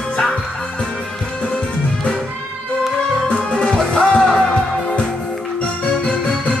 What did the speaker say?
좋다.